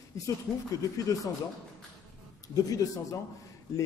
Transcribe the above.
Il se trouve que depuis 200 ans,